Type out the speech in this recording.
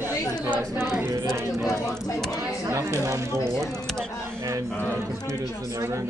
2013, nothing on board, and computers in our room.